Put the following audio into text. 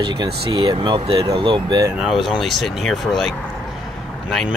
As you can see, it melted a little bit, and I was only sitting here for like 9 minutes.